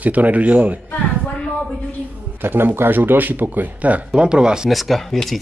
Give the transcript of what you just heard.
To nedodělali. Tak nám ukážou další pokoj. Tak, to mám pro vás dneska věcí.